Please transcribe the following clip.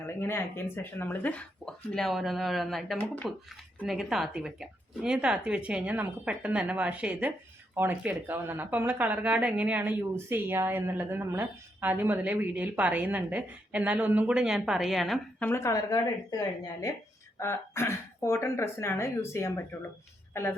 ഇങ്ങനെ ആക്കിയതിന് ശേഷം നമ്മളിത് ഇതിലെ ഓരോന്നോരോന്നായിട്ട് നമുക്ക് ഇതിലേക്ക് താത്തി വെക്കാം. ഇനി താത്തി വെച്ച് കഴിഞ്ഞാൽ നമുക്ക് പെട്ടെന്ന് തന്നെ വാഷ് ചെയ്ത് ഉണക്കിയെടുക്കാവുന്നതാണ്. അപ്പോൾ നമ്മൾ കളർ ഗാർഡ് എങ്ങനെയാണ് യൂസ് ചെയ്യുക എന്നുള്ളത് നമ്മൾ ആദ്യം മുതലേ വീഡിയോയിൽ പറയുന്നുണ്ട്. എന്നാൽ ഒന്നും കൂടെ ഞാൻ പറയുകയാണ്. നമ്മൾ കളർ ഗാർഡ് എടുത്തു കഴിഞ്ഞാൽ കോട്ടൺ ഡ്രസ്സിനാണ് യൂസ് ചെയ്യാൻ പറ്റുള്ളൂ. അല്ലാതെ